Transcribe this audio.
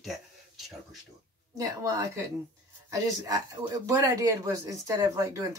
That. Just gotta push through it. Yeah, well, I couldn't. What I did was instead of like doing